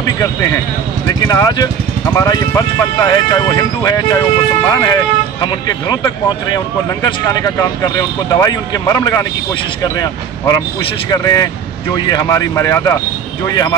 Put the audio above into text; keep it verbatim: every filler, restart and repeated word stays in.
भी करते हैं, लेकिन आज हमारा ये फर्ज बनता है, चाहे वो हिंदू है चाहे वो मुसलमान है, हम उनके घरों तक पहुंच रहे हैं, उनको लंगर छकाने का काम कर रहे हैं, उनको दवाई, उनके मरहम लगाने की कोशिश कर रहे हैं और हम कोशिश कर रहे हैं जो ये हमारी मर्यादा, जो ये हमारी।